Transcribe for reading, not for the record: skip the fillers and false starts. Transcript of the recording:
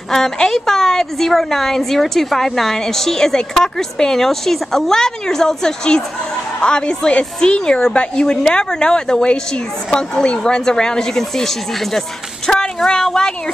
A5090259, and she is a Cocker Spaniel. She's 11 years old, so she's obviously a senior, but you would never know it the way she spunkily runs around. As you can see, she's even just trotting around, wagging her